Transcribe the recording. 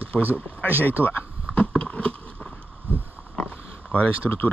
Depois eu ajeito lá. Olha a estrutura.